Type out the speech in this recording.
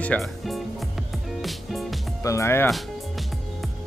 下来。本来呀。